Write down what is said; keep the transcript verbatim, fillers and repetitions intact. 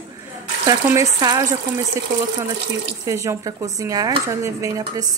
Pra começar, eu já comecei colocando aqui o feijão pra cozinhar, já levei na pressão.